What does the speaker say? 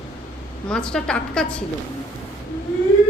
মাছটা টাটকা ছিল।